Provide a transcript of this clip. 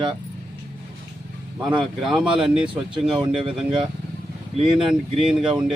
మన గ్రామాలన్నీ స్వచ్ఛంగా ఉండే విధంగా, క్లీన్ అండ్ గ్రీన్గా ఉండే.